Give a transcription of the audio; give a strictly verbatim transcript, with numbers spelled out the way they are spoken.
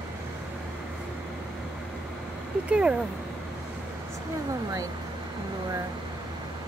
Good girl. Say hello, Mike and Laura.